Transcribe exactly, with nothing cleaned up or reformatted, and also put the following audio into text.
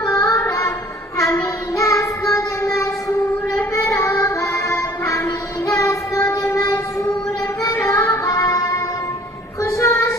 مبارک، همین اسناد مشهور فراغت، همین اسناد مشهور فراغت. خوشا.